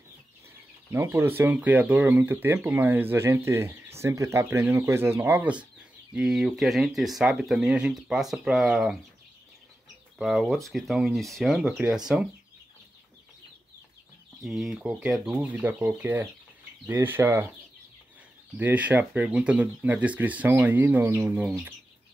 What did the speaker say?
Não por eu ser um criador há muito tempo, mas a gente sempre está aprendendo coisas novas. E o que a gente sabe também a gente passa para outros que estão iniciando a criação. E qualquer dúvida, deixa a pergunta na descrição aí no, no, no,